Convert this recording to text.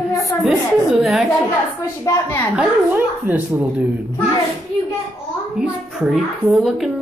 This is an actual. Got squishy Batman. I like this little dude. You get on He's pretty cool looking.